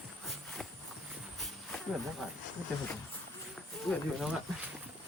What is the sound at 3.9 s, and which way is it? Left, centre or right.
Speech, centre.